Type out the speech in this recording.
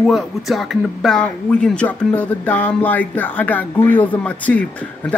What we're talking about, we can drop another dime like that. I got grills in my teeth, and